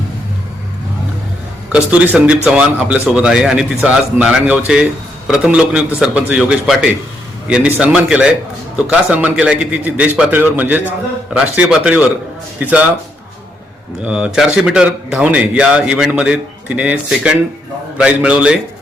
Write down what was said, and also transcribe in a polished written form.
कस्तुरी संदीप चव्हाण आपल्यासोबत आहे आणि तिचा आज नारायणगावचे प्रथम लोकनियुक्त सरपंच योगेश पाटे यांनी सन्मान केलाय. तो का सन्मान केलाय की तिची देश पातळीवर म्हणजेच राष्ट्रीय पातळीवर तिचा 400 मीटर धावणे या इव्हेंटमध्ये तिने सेकंड प्राईज मिळवले.